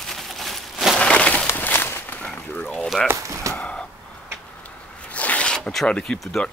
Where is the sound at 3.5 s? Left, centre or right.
Left.